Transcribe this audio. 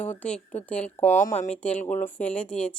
যেহেতু একটু তেল কম, আমি তেলগুলো ফেলে দিয়েছি।